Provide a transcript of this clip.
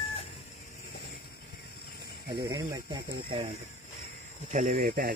تھلے ویکھ نی مرچاں کدوں پیراں تے۔ تھلے ویکھ پیر۔